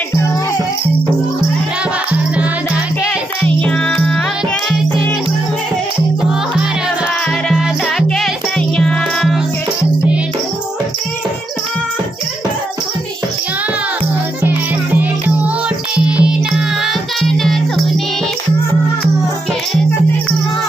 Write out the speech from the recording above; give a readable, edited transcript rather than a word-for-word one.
राधा के सैया, कैसे कोहरवा राधा के सैया, कैसे टूटे नाक दुनिया, कैसे टूटे नागन दुनिया, कैसे।